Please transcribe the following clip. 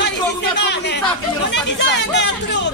Una comunità che glielo sta Non è bisogno di andare altrove.